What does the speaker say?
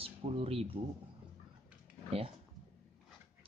10.000 ya.